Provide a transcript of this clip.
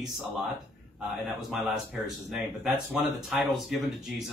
A lot, and that was my last parish's name. But that's one of the titles given to Jesus.